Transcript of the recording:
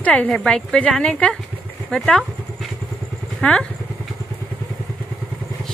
Style है bike पे जाने का, बताओ। हाँ।